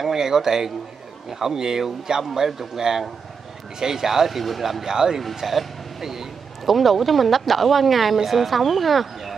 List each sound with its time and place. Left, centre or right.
0.0 s a man's voice: centre
4.8 s speech: centre
5.6 s a sound: centre
6.7 s speech: centre